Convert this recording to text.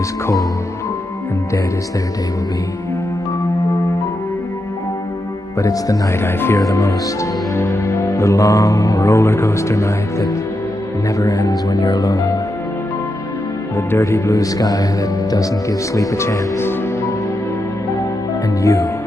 As cold and dead as their day will be. But it's the night I fear the most. The long roller coaster night that never ends when you're alone. The dirty blue sky that doesn't give sleep a chance. And you.